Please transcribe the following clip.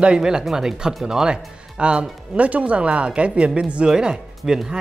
Đây mới là cái màn hình thật của nó này. Nói chung rằng là cái viền bên dưới này, viền.